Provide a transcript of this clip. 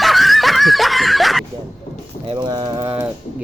Yan. Ay mga.